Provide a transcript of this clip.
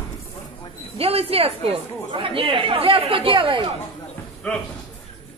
Делай связку. Связку делай.